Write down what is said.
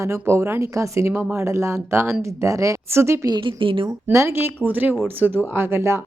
ನಾನು ಪೌರಾಣಿಕ ಸಿನಿಮಾ ಮಾಡಲ್ಲ ಅಂತ ಅಂದಿದ್ದಾರೆ. ಸುದೀಪ್ ಹೇಳಿದ್ದೇನು? ನನಗೆ ಕುದುರೆ ಓಡಿಸೋದು ಆಗಲ್ಲ.